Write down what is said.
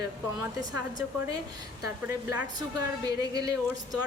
কমাতে সাহায্য করে। তারপরে ব্লাড সুগার বেড়ে গেলে ওর স্তর।